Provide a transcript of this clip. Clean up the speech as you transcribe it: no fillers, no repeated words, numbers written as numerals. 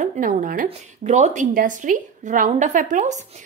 Noun ആണ്. Growth industry, round of applause.